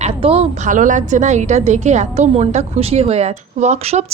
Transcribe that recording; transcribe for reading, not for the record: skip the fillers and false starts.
এত ভালো লাগছে না এটা দেখে, এত মনটা খুশি হয়ে আছে। ওয়ার্কশপ।